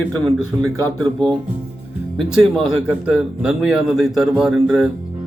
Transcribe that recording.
என்று சொல்லி காத்திருப்போம். நிச்சயமாக கர்த்தர் நன்மையானதை தருவார் என்ற.